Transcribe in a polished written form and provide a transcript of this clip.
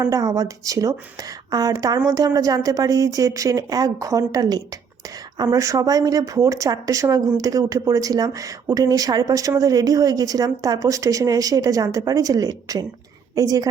ঠান্ডা হাওয়া দিচ্ছিল। আর তার মধ্যে আমরা জানতে পারি যে ট্রেন 1 ঘন্টা লেট। আমরা সবাই মিলে ভোর 4টের সময় ঘুম থেকে উঠে পড়েছিলাম। উঠে নিয়ে 5:30টার মধ্যে রেডি হয়ে গিয়েছিলাম। তারপর স্টেশনে এসে এটা জানতে পারি যে লেট ট্রেন। এই যে।